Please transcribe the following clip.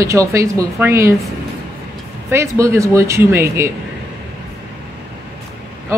With your Facebook friends, Facebook is what you make it.